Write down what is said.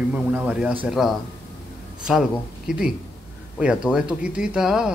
Vivimos en una barriada cerrada. Salgo, Kitty. Oye, todo esto Kitty está.